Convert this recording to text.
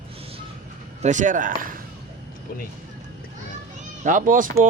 Tresera. Puni. Tapos po.